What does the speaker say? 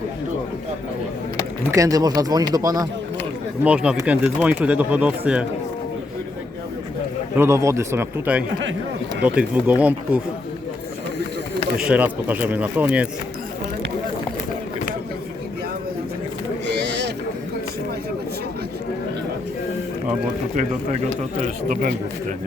W weekendy można dzwonić do pana? Można w weekendy dzwonić tutaj do hodowcy. Rodowody są jak tutaj, do tych dwóch gołąbków. Jeszcze raz pokażemy na koniec. No bo tutaj do tego to też do Belgów te, nie?